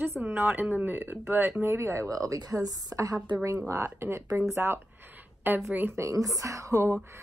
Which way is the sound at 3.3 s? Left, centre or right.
Right.